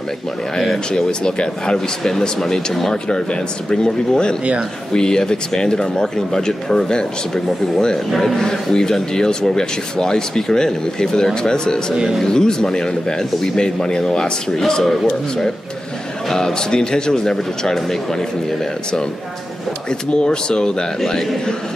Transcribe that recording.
Make money. I actually always look at how do we spend this money to market our events to bring more people in. Yeah. We have expanded our marketing budget per event just to bring more people in, right? We've done deals where we actually fly a speaker in and we pay for their expenses, and then we lose money on an event, but we made money on the last three, so it works, right? So the intention was never to try to make money from the event. So it's more so that like